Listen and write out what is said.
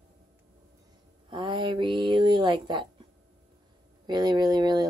I really like that. Really, really, really